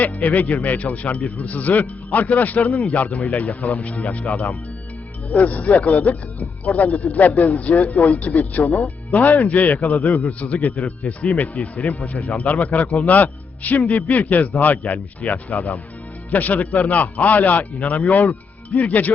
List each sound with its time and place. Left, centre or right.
0.0 s speech: left